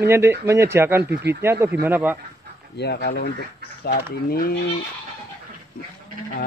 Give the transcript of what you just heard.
Menyediakan bibitnya atau gimana, Pak? Ya, kalau untuk saat ini.